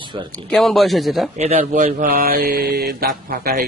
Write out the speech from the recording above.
আর কি। কেমন বয়স হয়েছে এটা? এটার বয়স ভাই দাঁত ফাঁকা হয়ে।